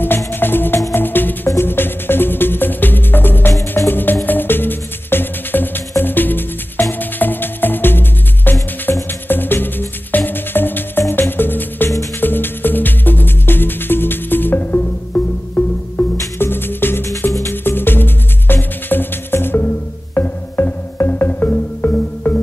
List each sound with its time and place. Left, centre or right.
0.3 s music: left